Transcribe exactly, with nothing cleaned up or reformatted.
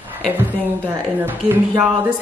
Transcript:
Everything that I ended up getting, y'all, this